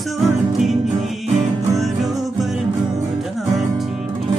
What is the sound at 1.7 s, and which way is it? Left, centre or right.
Music, centre.